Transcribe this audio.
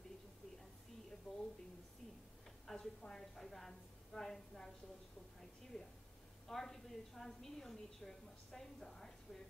Agency, and C, evolving the scene, as required by Ryan's narratological criteria. Arguably, the transmedial nature of much sound art, where